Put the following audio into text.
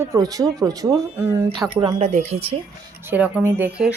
প্রচুর প্রচুর ঠাকুর আমরা দেখেছি, সেরকমই দেখে।